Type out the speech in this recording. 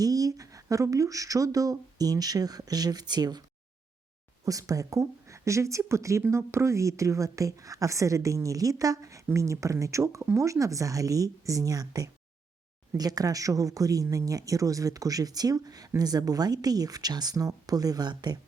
Дії роблю щодо інших живців. У спеку живці потрібно провітрювати, а в середині літа міні-парничок можна взагалі зняти. Для кращого вкорінення і розвитку живців не забувайте їх вчасно поливати.